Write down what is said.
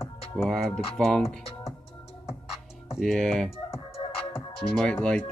We'll have the funk. Yeah, you might like